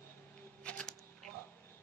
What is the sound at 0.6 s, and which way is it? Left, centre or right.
Camera, centre.